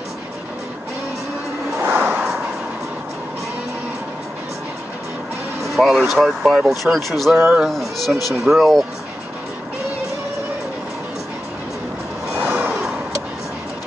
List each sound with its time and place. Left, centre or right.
1.9 s a sound: right
5.6 s speech: centre
12.4 s vehicle: right